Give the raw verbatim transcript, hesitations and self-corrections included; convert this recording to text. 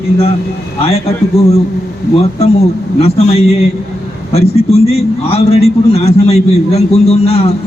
కింద ఆయకట్టుకు మొత్తము నష్టమయ్యే పరిస్థితి ఉంది. ఆల్రెడీ ఇప్పుడు నాశనం అయిపోయింది. దానికి ముందు ఉన్న.